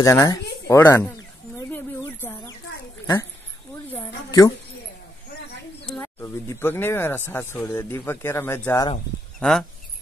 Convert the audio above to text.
जाना है ओढ़न। मैं भी अभी उड़ जा रहा हूँ। उड़ जा रहा हूँ। क्यों? तो अभी दीपक ने भी मेरा साथ छोड़ दिया। दीपक कह रहा मैं जा रहा हूँ। हाँ।